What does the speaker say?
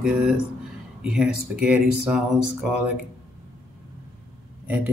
Goods. You have spaghetti sauce, garlic, and